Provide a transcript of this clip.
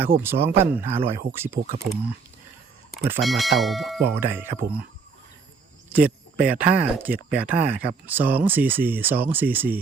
คม 2566 ครับผม เปิดฝันว่าเต่าเว้าได้ครับผม 785 785 ครับ 244 244